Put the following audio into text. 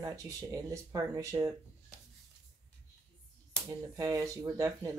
Not you should end this partnership. In the past, you were definitely